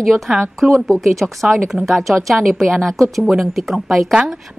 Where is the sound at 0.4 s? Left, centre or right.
Centre.